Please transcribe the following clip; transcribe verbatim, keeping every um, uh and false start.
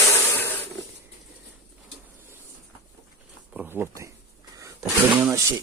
Проглоти. Так, сьогодні у нас ще.